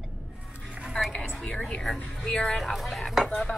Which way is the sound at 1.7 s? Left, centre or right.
Centre.